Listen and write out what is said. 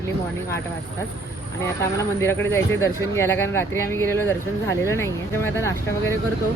Morning 8 वाजताच. आणि आता आम्हाला मंदिराकडे जायचं आहे दर्शन घ्यायला, कारण रात्री आम्ही गेलेलो, दर्शन झालेलं नाही आहे. त्यामुळे आता नाश्ता वगैरे करतो.